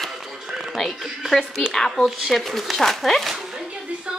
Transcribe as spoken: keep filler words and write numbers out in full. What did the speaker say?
Like crispy apple chips with chocolate.